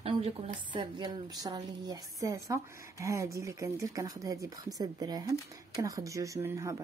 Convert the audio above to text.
غنوريكم la cire ديال البشرة اللي هي حساسة. هذه اللي كندير، كناخذ هذه ب5 دراهم، كناخذ جوج منها.